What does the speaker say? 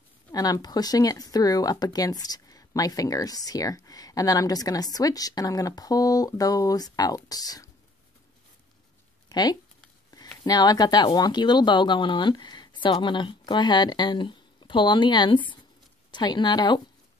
And I'm pushing it through up against my fingers here. And then I'm just going to switch and I'm going to pull those out. Okay. Now I've got that wonky little bow going on. So I'm going to go ahead and pull on the ends, tighten that out.